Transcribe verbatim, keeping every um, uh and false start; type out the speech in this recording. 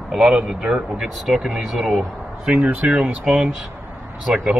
A lot of the dirt will get stuck in these little fingers here on the sponge. It's like the whole